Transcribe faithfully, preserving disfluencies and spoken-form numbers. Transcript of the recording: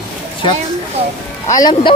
Shot. Alam daw.